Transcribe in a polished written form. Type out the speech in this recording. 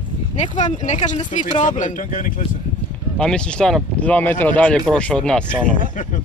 Neko vam, ne kažem da ste vi problem. Don't go any closer. Pa mislim šta, na 2 metra dalje je prošao od nas, ono.